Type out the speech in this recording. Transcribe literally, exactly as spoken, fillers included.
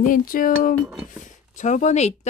좀 저번에 있던.